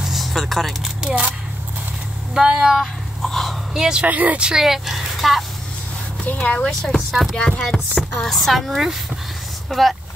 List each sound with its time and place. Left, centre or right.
0.0 s a sound: centre
1.0 s speech: centre
2.3 s speech: centre
3.2 s a sound: centre
3.7 s speech: centre
4.0 s speech: right
4.5 s speech: centre
6.4 s speech: centre
6.8 s speech: centre
7.3 s chopping: centre
8.2 s speech: centre